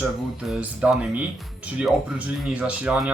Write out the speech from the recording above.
Przewód z danymi, czyli oprócz linii zasilania.